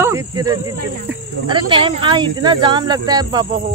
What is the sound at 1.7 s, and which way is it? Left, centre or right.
Speech, centre.